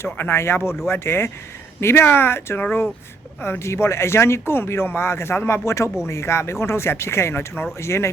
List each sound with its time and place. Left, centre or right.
0.0 s speech: left